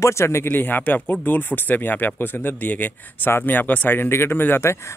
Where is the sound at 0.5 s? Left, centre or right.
Left.